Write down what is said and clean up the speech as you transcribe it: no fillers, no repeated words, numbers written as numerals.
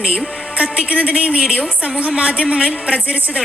കത്തിക്കുന്നതിന്റെയും video സമൂഹ മാധ്യമങ്ങളിൽ പ്രചരിച്ചതോടെ.